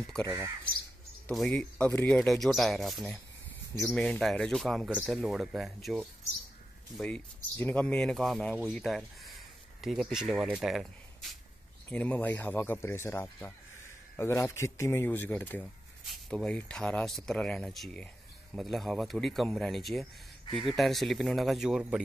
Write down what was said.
करेगा। तो भाई अब रियर जो टायर है अपने, जो मेन टायर है जो काम करते हैं लोड पे, जो भाई जिनका मेन काम है वही टायर, ठीक है, पिछले वाले टायर, इनमें भाई हवा का प्रेशर आपका अगर आप खेती में यूज़ करते हो तो भाई 18-17 रहना चाहिए, मतलब हवा थोड़ी कम रहनी चाहिए, क्योंकि टायर स्लिपिंग होने का जोर बढ़िया।